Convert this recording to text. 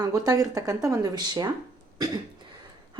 ಗೊತ್ತಾಗಿರ್ತಕ್ಕಂಥ ಒಂದು ವಿಷಯ.